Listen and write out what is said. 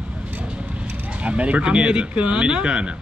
Americana. Portuguesa. Americana. Americana.